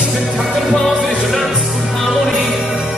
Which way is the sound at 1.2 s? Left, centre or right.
Centre.